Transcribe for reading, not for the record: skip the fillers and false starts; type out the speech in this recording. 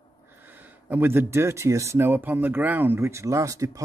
And with the dirtier snow upon the ground, which last deposited.